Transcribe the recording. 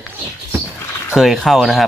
เคยเข้านะครับ